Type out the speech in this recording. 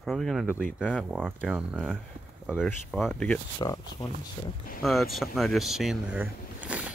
Probably gonna delete that, walk down the other spot to get stocks. 1 sec. It's something I just seen there.